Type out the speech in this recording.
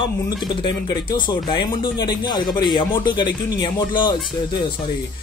310 diamond கிடைக்கும். So டைமண்டும் கிடைக்கும், அதுக்கப்புறம் எமௌண்ட்டும் கிடைக்கும். நீங்கள் எமௌண்ட்லாம் இது சாரி.